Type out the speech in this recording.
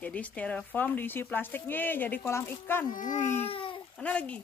Jadi styrofoam diisi plastik nih, jadi kolam ikan. Wih, mana lagi?